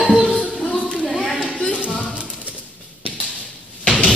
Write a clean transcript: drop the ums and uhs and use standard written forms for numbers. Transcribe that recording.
Хубаво да се приготви да ядем.